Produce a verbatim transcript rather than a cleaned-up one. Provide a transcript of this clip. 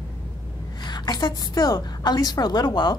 I sat still, at least for a little while.